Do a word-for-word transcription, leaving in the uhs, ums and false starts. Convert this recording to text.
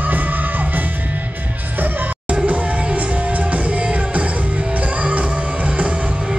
Ways to be a good girl.